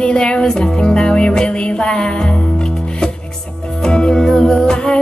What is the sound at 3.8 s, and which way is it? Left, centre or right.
Music, centre.